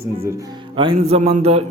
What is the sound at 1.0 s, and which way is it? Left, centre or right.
Speech, right.